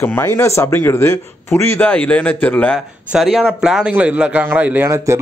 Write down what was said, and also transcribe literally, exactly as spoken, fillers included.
Minus அப்படிங்கிறது புரியுதா இல்லைன்னு தெரில, சரியான பிளானிங்கில் இருக்காங்களா இல்லையான்னு தெரில.